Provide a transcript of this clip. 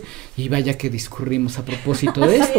Y vaya que discurrimos a propósito de esto.